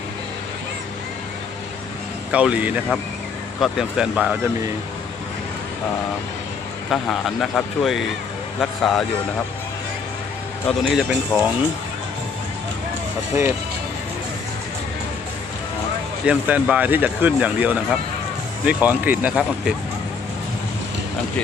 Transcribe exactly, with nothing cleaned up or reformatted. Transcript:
เกาหลีนะครับ ก็เตรียม standby ก็จะมี อ่า ทหารนะครับช่วยรักษาอยู่นะครับ แล้วตรงนี้จะเป็นของ ประเทศ อ่าเตรียม standby ที่จะขึ้นอย่างเดียวนะครับ นี่ของอังกฤษนะครับ อังกฤษ อังกฤษ